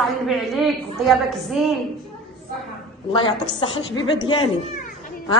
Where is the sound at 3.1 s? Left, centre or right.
Centre.